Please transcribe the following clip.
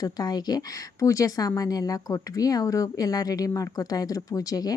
ತಾಯಿಗೆ. ಪೂಜೆ ಸಾಮಾನೆಲ್ಲ ಕೊಟ್ವಿ. ಅವರು ಎಲ್ಲ ರೆಡಿ ಮಾಡ್ಕೋತಾಯಿದ್ರು ಪೂಜೆಗೆ.